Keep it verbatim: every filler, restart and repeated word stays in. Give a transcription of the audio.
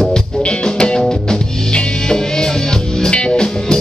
(no speech)